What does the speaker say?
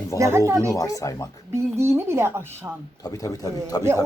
Var Ve hatta olduğunu belki varsaymak. bildiğini bile aşan. Tabii. Ve